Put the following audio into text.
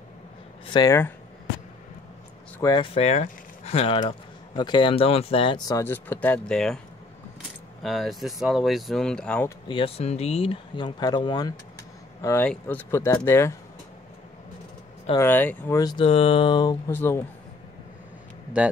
Fair. Square fair. I don't know. Okay, I'm done with that, so I just put that there. Is this all the way zoomed out? Yes, indeed. Young Padawan. Alright, let's put that there. Alright, where's the that.